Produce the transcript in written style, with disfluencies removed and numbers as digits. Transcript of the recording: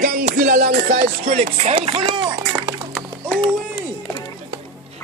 Gongzilla alongside Skrillex. Ooh.